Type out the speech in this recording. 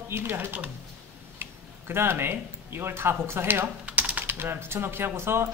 1이라 할 겁니다. 그 다음에 이걸 다 복사해요. 그 다음에 붙여넣기 하고서.